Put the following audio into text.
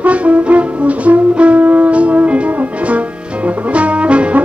(no speech)